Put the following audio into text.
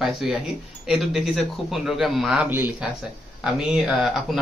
পাইছোহি আহি। এইটোত দেখিছে খুব সুন্দৰকৈ মা বুলি লিখা আছে। আমি আপোনাৰ।